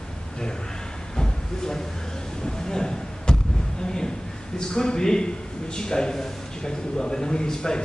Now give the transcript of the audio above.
There. It's like, yeah, I'm here. This could be Uchikaita Ura, but then we need space.